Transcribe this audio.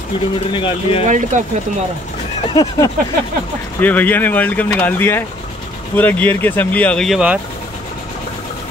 Speedometer निकाल लिया है। वर्ल्ड कप है तुम्हारा। ये भैया ने वर्ल्ड कप निकाल दिया है, पूरा गियर की असेंबली आ गई है बाहर।